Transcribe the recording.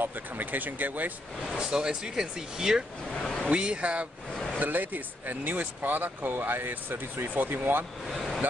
Of the communication gateways. So as you can see here, we have the latest and newest product called IS3341. That